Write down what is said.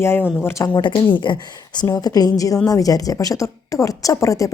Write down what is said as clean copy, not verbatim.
ആയോ എന്ന് കുറച്ച് അങ്ങോട്ടൊക്കെ സ്നോ ഒക്കെ ക്ലീൻ ചെയ്തോന്നാണ് വിചാരിച്ചത്. പക്ഷേ തൊട്ട് കുറച്ചപ്പുറത്തെത്തിയപ്പോൾ.